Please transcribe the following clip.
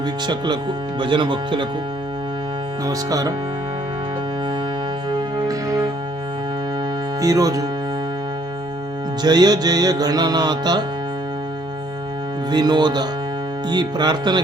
వీక్షకులకు, భజన భక్తులకు నమస్కారం. ఈరోజు జయ జయ గణనాథ వినోద ఈ ప్రార్థన.